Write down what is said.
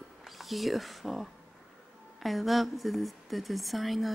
Beautiful. I love the design.